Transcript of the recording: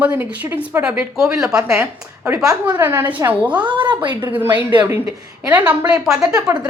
இன்னைக்கு shooting spot update கோவிலில் பார்த்தேன். அப்படி பார்க்கும்போது நான் நினச்சேன், ஓவராக போயிட்டு இருக்குது மைண்டு அப்படின்ட்டு. ஏன்னா நம்மளே பதட்டப்படுத்துகிற.